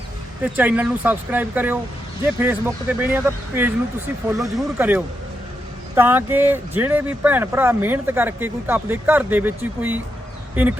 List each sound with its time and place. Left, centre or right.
0.4 s speech: centre